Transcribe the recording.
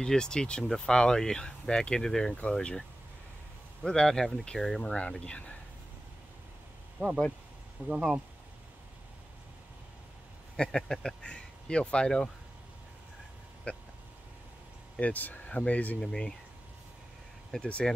You just teach them to follow you back into their enclosure without having to carry them around again. Come on, bud. We're going home. Heel, Fido. It's amazing to me that this animal.